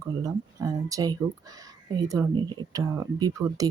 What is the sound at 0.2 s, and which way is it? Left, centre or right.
Speech, centre.